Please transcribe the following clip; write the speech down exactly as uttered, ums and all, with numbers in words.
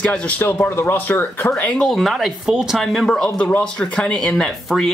Guys are still a part of the roster. Kurt Angle, not a full-time member of the roster, kind of in that free